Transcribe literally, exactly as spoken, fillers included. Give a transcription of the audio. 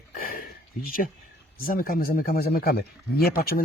Widzicie? Zamykamy, zamykamy, zamykamy. Nie patrzymy.